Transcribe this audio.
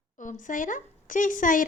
Om Sairam, Jai Sairam.